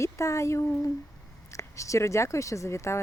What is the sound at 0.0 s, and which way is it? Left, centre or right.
Speech, left.